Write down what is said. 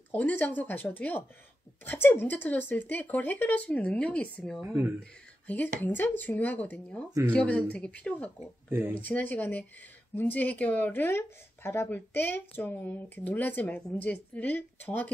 어느 장소 가셔도요. 갑자기 문제 터졌을 때 그걸 해결할 수 있는 능력이 있으면 이게 굉장히 중요하거든요. 기업에서도 되게 필요하고. 그래서 우리 지난 시간에 문제 해결을 바라볼 때 좀 놀라지 말고 문제를 정확히.